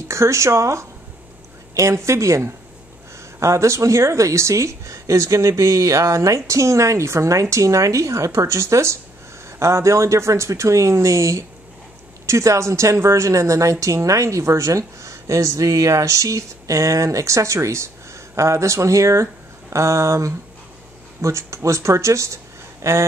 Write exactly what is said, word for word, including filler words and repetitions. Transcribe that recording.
Kershaw Amphibian. Uh, this one here that you see is gonna be uh, nineteen ninety. From nineteen ninety, I purchased this. Uh, the only difference between the two thousand ten version and the nineteen ninety version is the uh, sheath and accessories. Uh, this one here, um, which was purchased, and